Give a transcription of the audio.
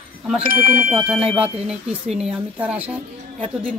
আমার সাথে কোনো কথা নাই, বাতরি নেই, কিছুই নেই। আমি তার আশায় এতদিন।